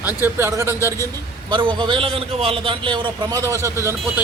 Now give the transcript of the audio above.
అని చెప్పి అడగడం జరిగింది. మరి ఒకవేళ కనుక వాళ్ళ దాంట్లో ఎవరో ప్రమాదవశాత్తు చనిపోతే.